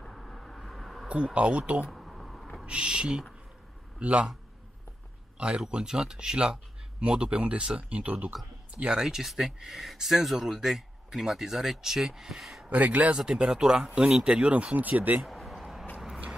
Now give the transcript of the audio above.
Cu auto și la aerul condiționat și la modul pe unde să introducă. Iar aici este senzorul de climatizare ce reglează temperatura în interior în funcție de